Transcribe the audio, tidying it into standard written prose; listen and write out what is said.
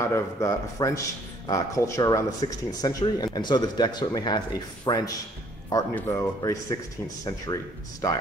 Out of the French culture around the 16th century, and so this deck certainly has a French Art Nouveau, very 16th century style.